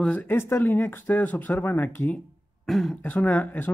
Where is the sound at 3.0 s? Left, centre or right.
Left.